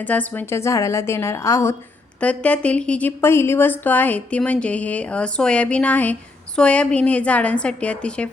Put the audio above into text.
जास्वंदच्या झाडाला देणार आहोत. तर त्यातील ही जी पहिली वस्तू आहे ती म्हणजे हे सोयाबीन आहे. सोयाबीन हे झाडांसाठी अतिशय.